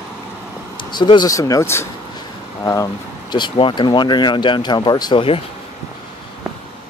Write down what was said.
So those are some notes. Just walking, wandering around downtown Parksville here.